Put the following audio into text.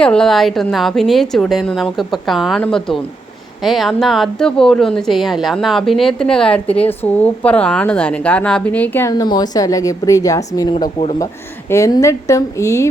ഉള്ളതായിട്ടൊന്ന് അഭിനയിച്ചൂടെ എന്ന് നമുക്കിപ്പോൾ കാണുമ്പോൾ തോന്നും. എന്നാൽ അതുപോലും ഒന്നും ചെയ്യാനില്ല. എന്നാൽ അഭിനയത്തിന്റെ കാര്യത്തിൽ സൂപ്പറാണ് താനും. കാരണം അഭിനയിക്കാനൊന്നും മോശമല്ല ഗബ്രി ജാസ്മിനും കൂടെ കൂടുമ്പോൾ. എന്നിട്ടും ഈ